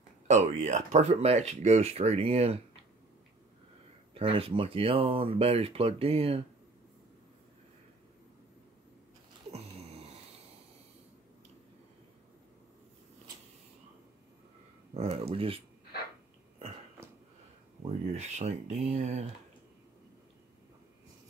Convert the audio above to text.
Oh yeah, perfect match. It goes straight in. Turn this monkey on. The battery's plugged in. All right, we just synced in.